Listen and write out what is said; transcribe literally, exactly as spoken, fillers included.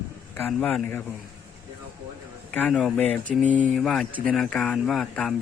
การวาดนะครับผม การออกแบบจะมีวาดจินตนาการวาดตาม